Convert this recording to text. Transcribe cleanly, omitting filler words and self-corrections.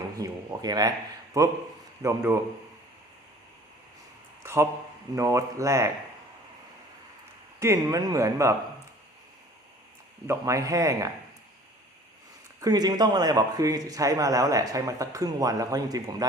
หิวๆโอเคไหมปุ๊บ ดมดู top note แรก กลิ่นมันเหมือนแบบ ดอกไม้แห้งอะ่ะ คือจริงๆไม่ต้องอะไรแบบคือใช้มาแล้วแหละ ใช้มาสักครึ่งวันแล้วเพราะจริงๆผมได้